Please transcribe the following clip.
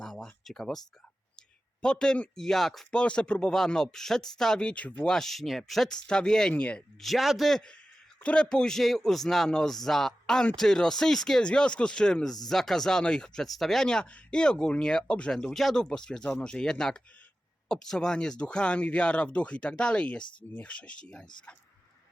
Mała ciekawostka. Po tym, jak w Polsce próbowano przedstawić właśnie przedstawienie Dziady, które później uznano za antyrosyjskie, w związku z czym zakazano ich przedstawiania i ogólnie obrzędów dziadów, bo stwierdzono, że jednak obcowanie z duchami, wiara w duchy i tak dalej jest niechrześcijańska.